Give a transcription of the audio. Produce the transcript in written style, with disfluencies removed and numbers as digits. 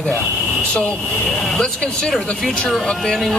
That. So let's consider the future of banning.